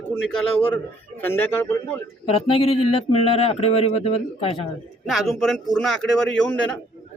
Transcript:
निकालावर संध्याकाळपर्यंत बोल. रत्नागिरी जिल्ह्यात मिळणाऱ्या आकडेवारीबद्दल काय सांगाल? नाही, अजूनपर्यंत पूर्ण आकडेवारी येऊन दे ना.